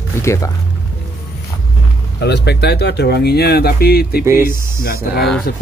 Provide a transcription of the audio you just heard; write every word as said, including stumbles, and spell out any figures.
Iki ta. Kalau Spekta itu ada wanginya tapi tipis, Tipis. Nggak terlalu. Nah.